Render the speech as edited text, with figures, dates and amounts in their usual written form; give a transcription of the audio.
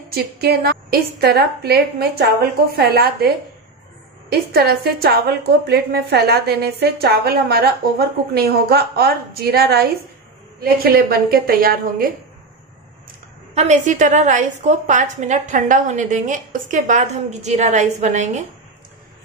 चिपके ना। इस तरह प्लेट में चावल को फैला दे। इस तरह से चावल को प्लेट में फैला देने से चावल हमारा ओवर कुक नहीं होगा और जीरा राइस खिले खिले बनके तैयार होंगे। हम इसी तरह राइस को 5 मिनट ठंडा होने देंगे। उसके बाद हम जीरा राइस बनाएंगे।